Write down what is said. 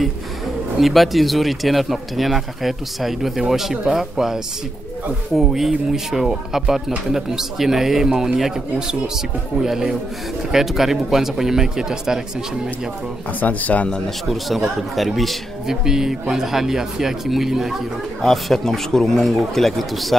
Ni bahati nzuri tena tunakutania na kaka yetu Saido the Worshipper kwa sikukuu hii mwisho hapa, tunapenda tumsikie na yeye maoni yake kuhusu sikukuu ya leo. Kaka yetu, karibu kwanza kwenye mic yetu ya Star Extension Media Pro. Asante sana, nashukuru sana kwa kunikaribisha. Vipi kwanza hali ya afya ya kimwili na ya kiroho? Afya tunamshukuru Mungu, kila kitu.